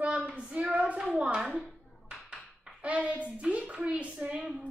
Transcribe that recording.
From 0 to 1, and it's decreasing.